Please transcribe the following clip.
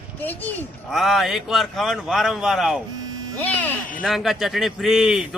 KG? હા, એક વાર ખાવાનું, વારંવાર આવો. હે. એના અંગા ચટણી ફ્રી.